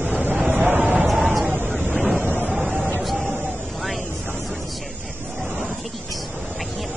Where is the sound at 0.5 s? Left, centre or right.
Right.